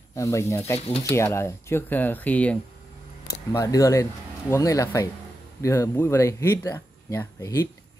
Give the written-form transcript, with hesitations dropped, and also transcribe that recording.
Mình cách uống chè là trước khi mà đưa lên uống ấy là phải đưa mũi vào đây hít đã nha, phải hít.